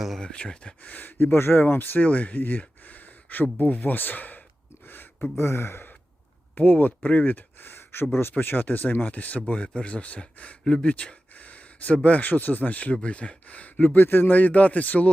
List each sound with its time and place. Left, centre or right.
0.2 s speech: centre
0.8 s speech: left
2.0 s speech: left
4.9 s a sound: left
5.4 s speech: left
6.6 s speech: left
10.7 s speech: centre
10.9 s a sound: left
12.0 s speech: left
13.9 s speech: left